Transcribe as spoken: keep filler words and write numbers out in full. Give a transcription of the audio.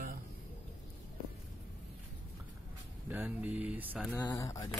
Dan di sana ada.